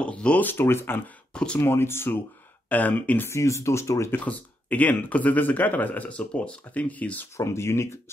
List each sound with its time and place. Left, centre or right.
0.0 s speech: centre
0.5 s speech: left
1.3 s speech: centre
1.6 s speech: left
2.7 s speech: left
3.3 s speech: left
4.1 s speech: left
7.3 s speech: left